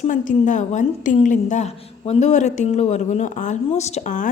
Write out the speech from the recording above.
ಮಂತಿಂದ ಒಂದು ತಿಂಗಳಿಂದ 1.5 ತಿಂಗಳವರೆಗೂ ಆಲ್ಮೋಸ್ಟ್.